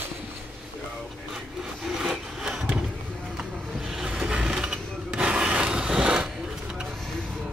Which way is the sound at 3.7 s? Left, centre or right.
Centre.